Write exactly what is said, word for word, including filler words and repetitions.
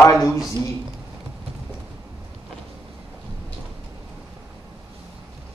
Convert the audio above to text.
Жалюзі.